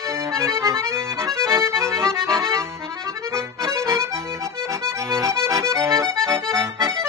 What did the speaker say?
(no speech)